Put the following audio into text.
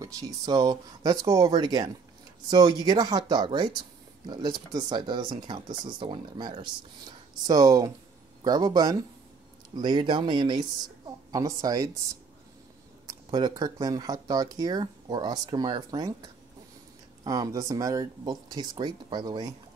With cheese. So let's go over it again. So you get a hot dog, right? Let's put this aside. That doesn't count. This is the one that matters. So grab a bun, layer down mayonnaise on the sides, put a Kirkland hot dog here or Oscar Mayer Frank. Doesn't matter. Both taste great, by the way.